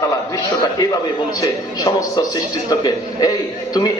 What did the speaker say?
দৃশ্যটা এইভাবে বলছে সমস্ত সৃষ্টিত্বকে, এই তুমি।